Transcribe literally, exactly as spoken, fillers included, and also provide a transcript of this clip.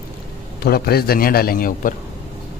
थोड़ा फ्रेश धनिया डालेंगे ऊपर।